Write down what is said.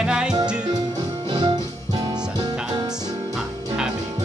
I do? Sometimes I'm happy.